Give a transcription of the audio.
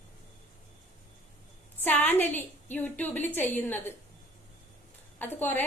Channel യൂട്യൂബിൽ ചെയ്യുന്നത്. അത് കുറെ.